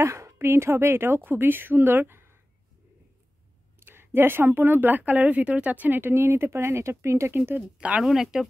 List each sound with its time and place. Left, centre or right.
0.0 s a woman's voice: right
3.8 s a woman's voice: right
7.3 s speech: right
8.0 s speech: centre